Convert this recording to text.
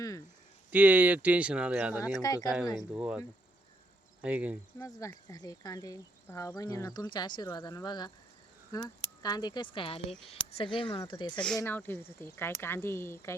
ते एक टेन्शन आलंय आता. मग आता काय करणार? नेमकं काय होईल तो हो आता, आहे की नाही? मस्त भारी झाले कांदे भावा बहिणींना, तुमच्या आशीर्वादानं बघा. हं, कांदे कसे काय आले. सगळे म्हणत होते, सगळे नाव ठेवत होते, काय कांदे काय.